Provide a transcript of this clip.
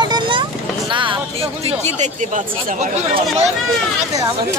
না, তুই কি দেখতে পাচ্ছিস আমার?